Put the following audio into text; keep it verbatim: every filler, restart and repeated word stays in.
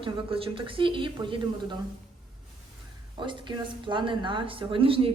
Потім викличемо таксі і поїдемо додому. Ось такі у нас плани на сьогоднішній.